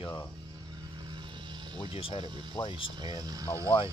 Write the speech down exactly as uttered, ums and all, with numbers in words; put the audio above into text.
Uh, we just had it replaced, and my wife.